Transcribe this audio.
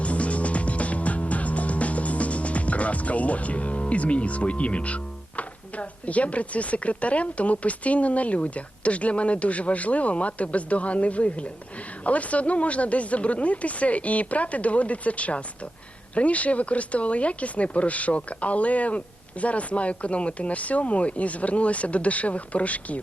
Краска Локи. Измени свой имидж. Я працюю секретарем, тому постійно на людях. Тож для мене дуже важливо мати бездоганний вигляд. Але все одно можна десь забруднитися, і прати доводиться часто. Раніше я використовувала якісний порошок, але зараз маю економити на всьому і звернулася до дешевих порошків.